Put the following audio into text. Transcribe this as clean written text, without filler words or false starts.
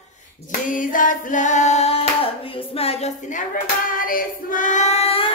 Jesus love you. Smile, Justin. Everybody smile.